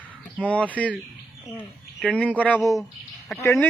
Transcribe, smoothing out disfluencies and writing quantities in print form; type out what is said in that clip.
মৌমাছির ট্রেনিং করাবো। আর ট্রেনিং।